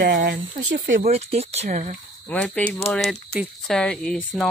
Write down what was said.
Then, who's your favorite teacher? My favorite teacher is no.